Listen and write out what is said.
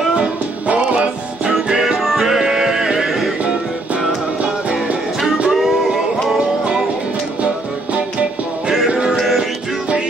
For us to get ready to go home. Get ready to be.